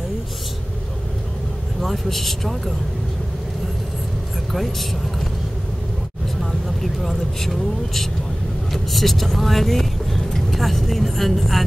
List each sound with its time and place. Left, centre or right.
1.8 s speech: centre
4.5 s speech: centre
6.8 s speech: centre